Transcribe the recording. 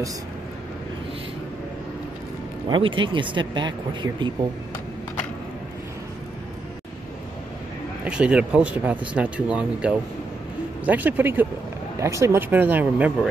Why are we taking a step backward here, people? I actually did a post about this not too long ago. It was actually pretty good. Actually much better than I remember.